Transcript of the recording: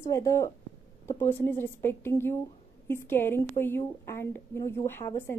Whether the person is respecting you, he's caring for you, and you have a sense.